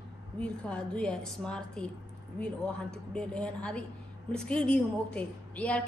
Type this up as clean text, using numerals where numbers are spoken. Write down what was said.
Wiilka hadduu yahay smart, wiil oo hanti ku dheel ahayn, adi maliskaga dhiibi, ma ogtay ciyaalka.